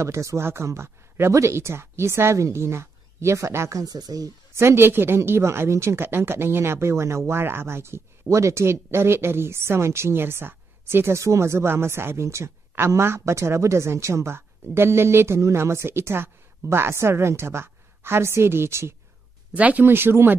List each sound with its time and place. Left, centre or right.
0.0 s speech: right
3.8 s speech: right
4.6 s speech: right
19.5 s speech: centre